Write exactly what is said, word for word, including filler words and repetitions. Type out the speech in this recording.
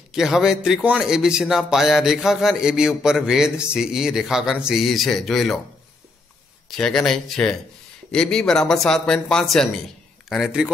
કે હવે ત્રિકોણ એબીસીના પાયા રેખાખંડ એબી ઉપર વેધ સીઈ, રેખાખંડ સીઈ છે. જોઈ લો, છે કે નહીં? છે. એબી બરાબર સાત પોઈન્ટ પાંચ સેમી અને ત્રિકોણ.